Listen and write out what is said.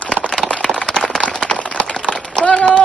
Para.